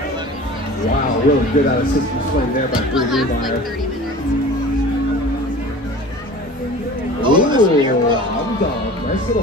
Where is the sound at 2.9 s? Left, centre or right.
Centre.